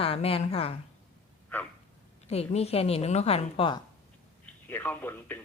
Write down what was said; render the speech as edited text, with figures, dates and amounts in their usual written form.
ค่ะแม่นค่ะ ครับ เลขมีแค่นี้นึงเนาะค่ะหลวงพ่อ เลขข้างบนเป็น